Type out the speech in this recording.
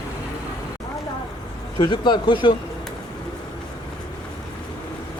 Çocuklar koşun.